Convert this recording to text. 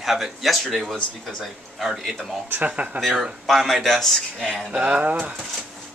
Have it yesterday was because I already ate them all. They were by my desk, and.